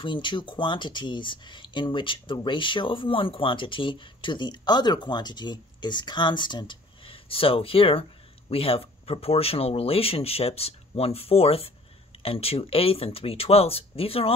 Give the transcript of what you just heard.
Between two quantities in which the ratio of one quantity to the other quantity is constant. So here we have proportional relationships, 1/4 and 2/8 and 3/12. These are all